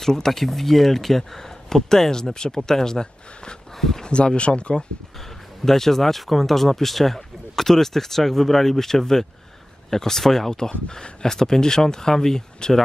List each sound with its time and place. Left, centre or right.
0.0 s speech: centre; by 4.8 s left
5.7 s speech: centre